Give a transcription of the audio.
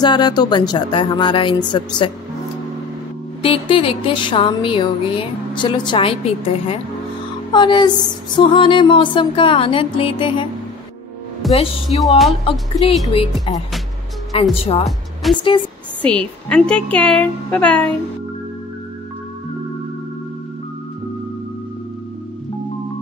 गुजारा तो बन जाता है हमारा इन सब से। देखते देखते शाम भी हो गई है, चलो चाय पीते हैं और इस सुहाने मौसम का आनंद लेते हैं। Wish you all a great week ahead. Enjoy and stay safe and take care. Bye bye.